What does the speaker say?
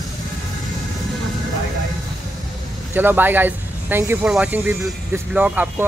चलो bye guys, thank you for watching this blog. आपको।